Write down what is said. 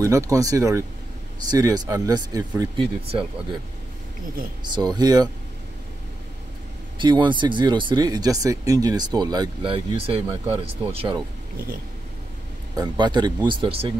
We not consider it serious unless it repeat itself again. Okay. So here, P1603, it just say engine stall, like you say my car is stalled, shut off. Okay. And battery booster signal.